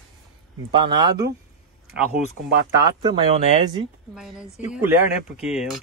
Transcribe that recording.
Empanado, arroz com batata, maionese. Maionezinha. E colher, né? Porque não